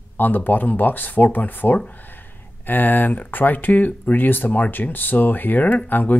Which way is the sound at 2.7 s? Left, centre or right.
Left.